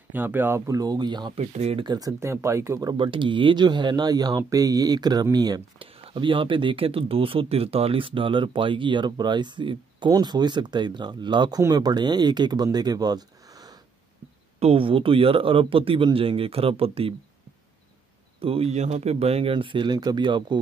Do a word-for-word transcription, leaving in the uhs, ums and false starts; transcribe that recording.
यहाँ पे आप लोग यहाँ पे ट्रेड कर सकते हैं पाई के ऊपर। बट ये जो है ना यहाँ पे ये एक रमी है। अब यहाँ पे देखें तो दो सौ तिरतालीस डॉलर पाई की यार प्राइस, कौन सोच सकता है इतना, लाखों में पड़े हैं एक एक बंदे के पास, तो वो तो यार अरबपति बन जाएंगे, खरबपति। तो यहाँ पे buying and selling का भी आपको।